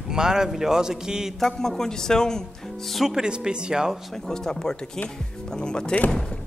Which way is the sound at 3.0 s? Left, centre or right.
Centre.